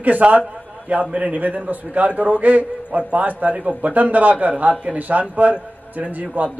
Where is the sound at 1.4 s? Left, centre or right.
Right.